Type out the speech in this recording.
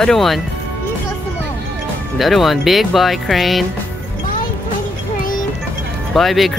Other one. He's so small. The other one, big bye crane. Bye, tiny crane. Bye, big.